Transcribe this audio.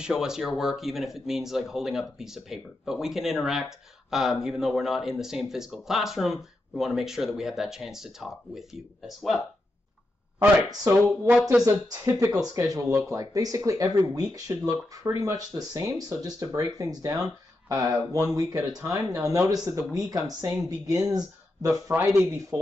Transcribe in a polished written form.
Show us your work, even if it means like holding up a piece of paper. But we can interact even though we're not in the same physical classroom. We want to make sure that we have that chance to talk with you as well. All right, so what does a typical schedule look like? Basically, every week should look pretty much the same. So just to break things down, 1 week at a time. Now notice that the week I'm saying begins the Friday before.